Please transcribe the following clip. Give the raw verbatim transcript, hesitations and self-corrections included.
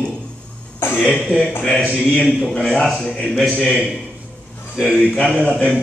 Que este merecimiento que le hace el B C N de dedicarle la temporada.